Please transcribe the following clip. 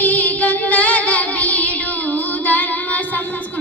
ಗಂಧದ ಬೀಡು, ಧರ್ಮ ಸಂಸ್ಕೃತಿ.